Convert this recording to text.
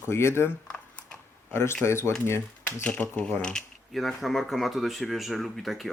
Tylko jeden, a reszta jest ładnie zapakowana. Jednak ta marka ma to do siebie, że lubi takie